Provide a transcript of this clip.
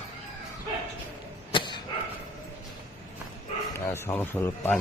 সমস্যা হলো পানি।